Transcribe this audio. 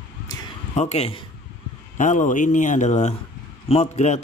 Oke, halo, ini adalah mod gratis.